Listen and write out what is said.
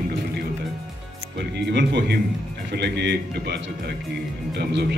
Different ही होता है, पर even for him I feel like ये एक डिपार्चर था कि in terms of.